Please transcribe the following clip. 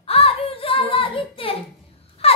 Abi uzaylılar gitti.